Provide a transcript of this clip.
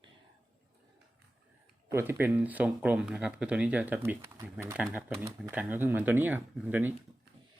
ตัวที่เป็นทรงกลมนะครับ คือตัวนี้จะบิดเหมือนกันครับ ตัวนี้เหมือนกันก็คือเหมือนตัวนี้ครับเหมือนตัวนี้